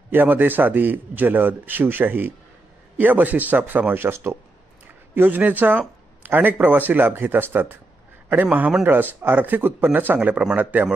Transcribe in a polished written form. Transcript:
यामध्ये साधी, जलद, शिवशाही या बसेसचा समावेश असतो. योजनेचा अनेक प्रवासी लाभ घेत असतात आणि महामंडळास आर्थिक उत्पन्न चांगल्या प्रमाणात त्यामुळे.